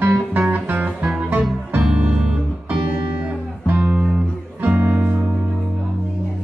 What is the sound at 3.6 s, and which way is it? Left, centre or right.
Music, right.